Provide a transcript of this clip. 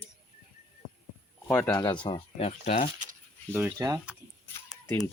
কয়টা গাছ? একটা, দুইটা, তিনটা।